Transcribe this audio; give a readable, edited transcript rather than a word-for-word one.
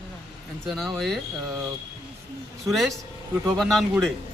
यांचं नाव आहे सुरेश विठोबा नांदगुडे.